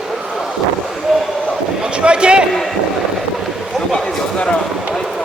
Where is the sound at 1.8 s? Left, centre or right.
Right.